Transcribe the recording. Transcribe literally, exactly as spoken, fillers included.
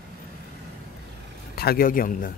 타격이 없는.